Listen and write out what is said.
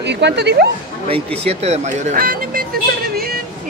¿Y cuánto dijo? 27 de mayoreo. Ah, no inventes, está re bien.